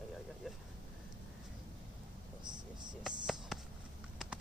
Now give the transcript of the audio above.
Yes.